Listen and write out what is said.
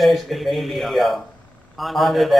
Guys could maybe ponder that.